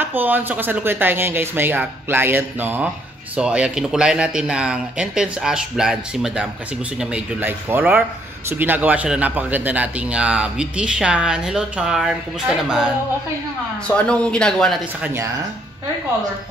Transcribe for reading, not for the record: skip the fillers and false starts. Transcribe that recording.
Hapon. So kasalukuyan tayo ngayon guys, may client, no? So ayan, kinukulayan natin ng Intense Ash Blonde si Madam kasi gusto niya medyo light color. So ginagawa siya na napakaganda nating beautician. Hello Charm, kumusta naman? Po, okay naman. So anong ginagawa natin sa kanya? Hair color.